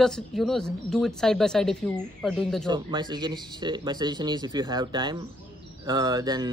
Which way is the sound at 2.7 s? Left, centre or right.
Centre.